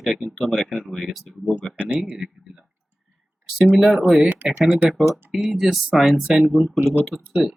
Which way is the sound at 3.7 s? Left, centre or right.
Centre.